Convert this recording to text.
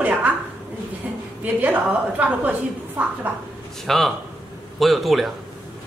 量啊，别老抓住过去不放，是吧？行，我有度量。